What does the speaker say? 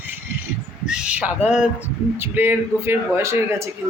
সাদা চুলের গোফের বয়স হয়ে গেছে, কিন্তু।